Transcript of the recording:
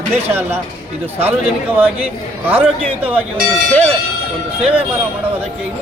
ಉದ್ದೇಶ ಅಲ್ಲ ಇದು. ಸಾರ್ವಜನಿಕವಾಗಿ ಆರೋಗ್ಯಯುತವಾಗಿ ಒಂದು ಸೇವೆ ಮಾಡುವುದಕ್ಕೆ.